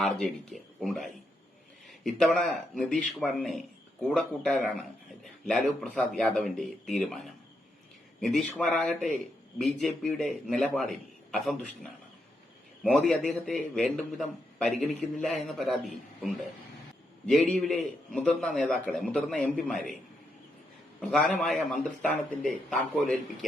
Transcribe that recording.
RJDക്ക് ഉണ്ടായി. ഇത്തവണ നിതീഷ് കുമാറിനെ കൂടെ കൂട്ടാനാണ് ലാലു പ്രസാദ് യാദവിന്റെ തീരുമാനം. നിതീഷ് കുമാർ ആകട്ടെ BJPയുടെ നിലപാടിൽ അസന്തുഷ്ടനാണ്. മോദി അദ്ദേഹത്തെ വേണ്ടും വിധം പരിഗണിക്കുന്നില്ല എന്ന പരാതി ഉണ്ട്. JDUവിലെ മുതിർന്ന നേതാക്കളെ, മുതിർന്ന എംപിമാരെ പ്രധാനമായ മന്ത്രിസ്ഥാനത്തിന്റെ താക്കോലേൽപ്പിക്കുക.